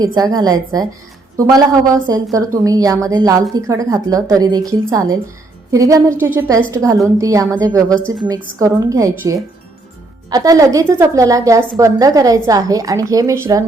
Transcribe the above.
ठेचा घालायचा आहे. तुम्हाला हवं असेल तर तुम्ही यामध्ये लाल तिखट घातलं तरी देखील चालेल. हिरव्या मिरचीची पेस्ट घालून ती यामध्ये व्यवस्थित मिक्स करून घ्यायची आहे. आता लगेचच आपल्याला गॅस बंद करायचा आहे आणि हे मिश्रण